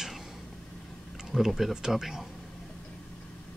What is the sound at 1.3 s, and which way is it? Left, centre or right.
Speech, centre.